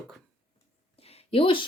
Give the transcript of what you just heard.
І ось.